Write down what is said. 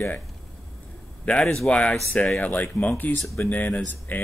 That is why I say I like monkeys, bananas, and